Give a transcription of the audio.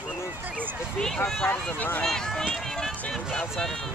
If you're outside of the line, if it's outside of the